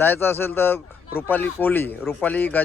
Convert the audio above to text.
जायचं असेल तर रुपाली कोळी, रुपाली.